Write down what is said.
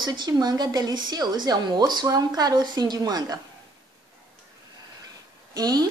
De manga delicioso. É um osso ou é um carocinho de manga? Hein?